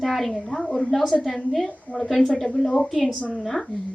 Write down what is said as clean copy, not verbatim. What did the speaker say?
தாரீங்கன்னா ஒரு ப்ளவுஸை தந்து உங்களுக்கு கம்ஃபர்டபுள் ஓகேன்னு சொன்னால்.